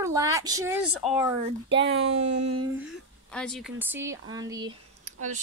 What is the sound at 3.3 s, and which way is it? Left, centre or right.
Speech, centre.